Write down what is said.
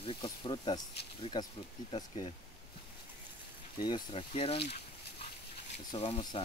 Ricas frutas, ricas frutitas que ellos trajeron. Eso vamos a.